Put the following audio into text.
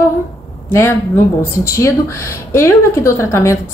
Né? No bom sentido. Eu é que dou tratamento de